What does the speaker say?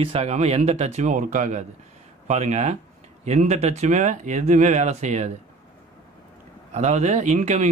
ஆகாமல் எந்த டச்சுமே ஒர்க் ஆகாது. பாருங்கள், எந்த டச்சுமே எதுவுமே வேலை செய்யாது. அதாவது இன்கமிங்.